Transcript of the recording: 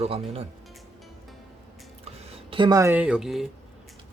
들어가면은 테마에 여기.